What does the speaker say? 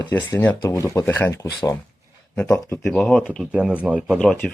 Якщо ні, то буду потихеньку сам. Не так тут і багато, тут, я не знаю, квадратів.